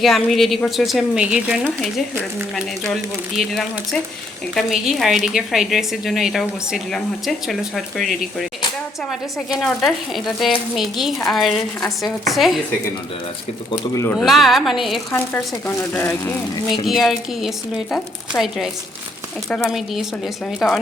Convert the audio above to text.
আমি রেডি করছি হচ্ছে ম্যাগির জন্য। এই যে মানে জল দিয়ে দিলাম হচ্ছে একটা ম্যাগি, আর এদিকে ফ্রাইড রাইসের জন্য এটাও বসিয়ে দিলাম হচ্ছে। চলো শর্ট করে রেডি করে। এটা হচ্ছে আমাদের সেকেন্ড অর্ডার, এটাতে ম্যাগি আর আছে হচ্ছে। কি সেকেন্ড অর্ডার? আজকে তো কতগুলো অর্ডার? না, মানে এখানকার সেকেন্ড অর্ডার আর কি। ম্যাগি আর কি এসেছিলো, এটা ফ্রাইড রাইস একটা তো আমি দিয়ে চলে আসলাম। এটা।